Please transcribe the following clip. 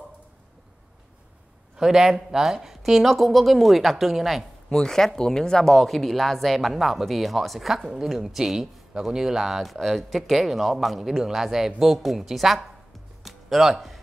Hơi đen đấy, thì nó cũng có cái mùi đặc trưng như này, mùi khét của miếng da bò khi bị laser bắn vào, bởi vì họ sẽ khắc những cái đường chỉ và cũng như là thiết kế của nó bằng những cái đường laser vô cùng chính xác. Được rồi.